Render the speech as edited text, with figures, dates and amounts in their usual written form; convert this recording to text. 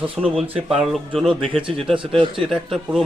প্রশাসনও বলছে, পাড়ার লোকজনও দেখেছে যেটা, সেটা হচ্ছে এটা একটা পুরো।